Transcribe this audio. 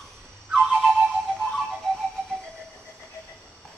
(no speech)